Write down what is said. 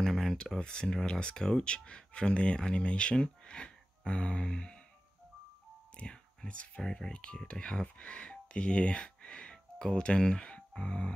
Ornament of Cinderella's coach from the animation. Yeah, and it's very, very cute. I have the golden